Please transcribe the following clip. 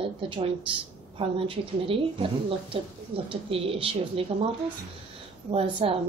The Joint Parliamentary Committee that looked at the issue of legal models was.